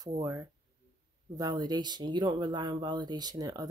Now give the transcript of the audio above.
for validation. You don't rely on validation in other